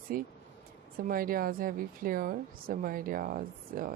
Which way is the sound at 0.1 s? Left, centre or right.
Right.